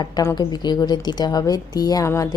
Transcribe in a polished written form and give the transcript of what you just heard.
আমাকে বিক্রি করে দিতে হবে। দিয়ে আমাদের।